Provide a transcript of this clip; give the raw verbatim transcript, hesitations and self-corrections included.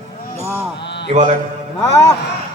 কি বলেন?